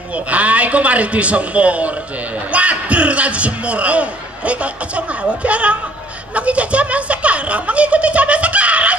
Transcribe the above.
Ah, iku mari disemur deh. Wader ta disemur. Rika aja ngawur barang mengikuti zaman sekarang, mengikuti zaman sekarang.